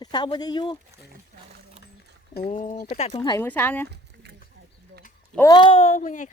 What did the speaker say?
เช้าบ่ได้อยู่ โอ้ไปตัดถุงไหมื้อเช้าเนี่ย โอ้ผู้ใหญ่